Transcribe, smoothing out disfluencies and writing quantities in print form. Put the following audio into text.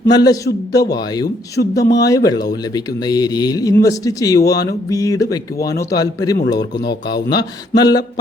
നല്ല ശുദ്ധവായുവും ശുദ്ധമായ വെള്ളവും ലഭിക്കുന്ന ഏരിയയിൽ ഇൻവെസ്റ്റ് ചെയ്യുവാനോ വീട് വയ്ക്കുവാനോ താല്പര്യമുള്ളവർക്ക് നോക്കാവുന്ന നല്ല